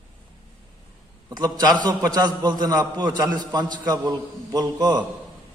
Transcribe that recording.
मतलब 450 बोलते ना आपको, 45 का बोल को।